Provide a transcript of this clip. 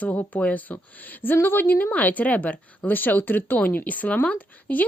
Поясу. Земноводні не мають ребер, лише у тритонів і саламандр є.